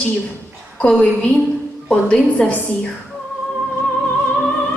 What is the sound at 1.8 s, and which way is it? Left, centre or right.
Speech, centre.